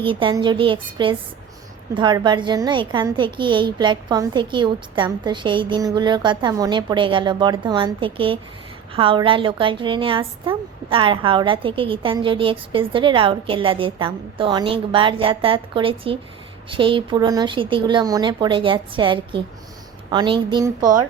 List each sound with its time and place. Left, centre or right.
0.0 s a woman's voice: centre